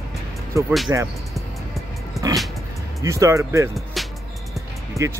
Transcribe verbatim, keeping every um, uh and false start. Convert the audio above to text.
So for example, you start a business. You get